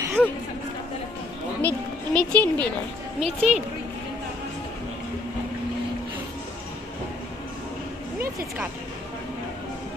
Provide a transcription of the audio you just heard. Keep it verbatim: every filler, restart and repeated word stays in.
Mi, mi țin bine. Mi țin. Nu ți scap.